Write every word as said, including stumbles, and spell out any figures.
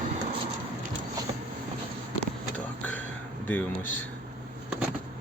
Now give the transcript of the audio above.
Так, дивимось.